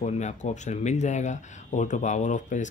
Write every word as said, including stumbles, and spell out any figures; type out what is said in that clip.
Phone में आपको option मिल जाएगा auto power of पे।